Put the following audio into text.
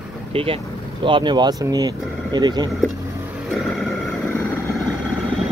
ठीक है। तो आपने आवाज़ सुननी है, ये देखें।